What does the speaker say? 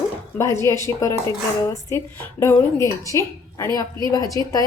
भाजी अशी परत एकदा व्यवस्थित ढवळून घ्यायची आणि आपली भाजी तयार.